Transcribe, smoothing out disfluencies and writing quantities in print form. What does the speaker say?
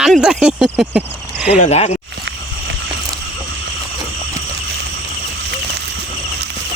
นตัวนี้ คนละดัก